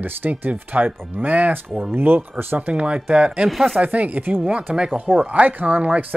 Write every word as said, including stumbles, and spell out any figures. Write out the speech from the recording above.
Distinctive type of mask or look or something like that. And plus, I think if you want to make a horror icon like, say,